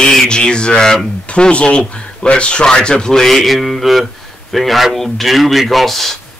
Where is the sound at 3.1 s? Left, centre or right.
Centre.